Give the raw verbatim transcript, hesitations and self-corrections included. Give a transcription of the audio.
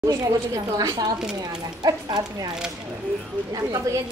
नहीं कह रहे थे कि हमको साथ में आना है, साथ में आया करो। हमका भैया।